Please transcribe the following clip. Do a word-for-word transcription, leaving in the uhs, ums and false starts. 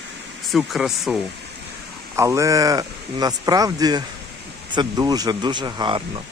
Всю красу. Але насправді це дуже-дуже гарно.